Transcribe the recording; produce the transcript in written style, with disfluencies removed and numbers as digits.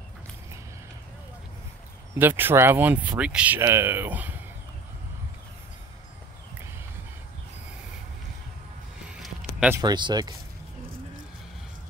The Traveling Freak Show. That's pretty sick.